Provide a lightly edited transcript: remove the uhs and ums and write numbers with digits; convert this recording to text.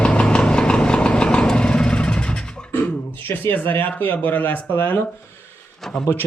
Щось є з зарядкою, або реле спалено, або.